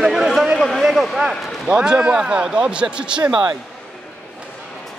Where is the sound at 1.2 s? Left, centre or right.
Centre.